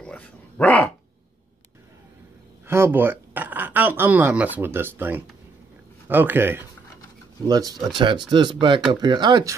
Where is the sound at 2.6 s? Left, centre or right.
Centre.